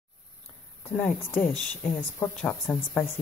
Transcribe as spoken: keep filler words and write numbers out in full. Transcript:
Tonight's dish is pork chops and spicy.